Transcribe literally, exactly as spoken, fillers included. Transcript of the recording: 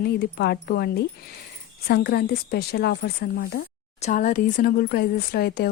ఇది part two అండి. Sankranti special offers అనమాట. చాలా రీజనబుల్ ప్రైజెస్లో అయితే.